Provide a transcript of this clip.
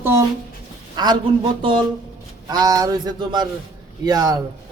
বোতল, আর্গুন বোতল, আর হইছে তোমার ইয়ার।